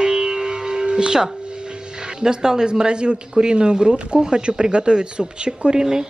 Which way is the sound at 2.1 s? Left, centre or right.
Right.